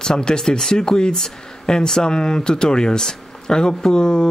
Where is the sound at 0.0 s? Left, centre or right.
Centre.